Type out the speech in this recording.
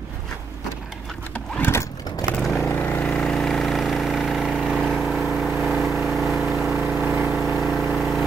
(no speech)